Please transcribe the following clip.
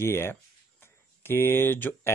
ये है कि जो।